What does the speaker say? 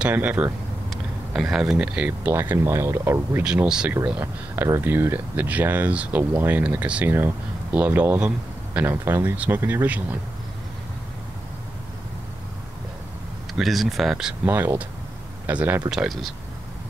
Time ever, I'm having a Black and Mild original cigarillo. I've reviewed the Jazz, the Wine, and the Casino. Loved all of them, and I'm finally smoking the original one. It is in fact mild, as it advertises.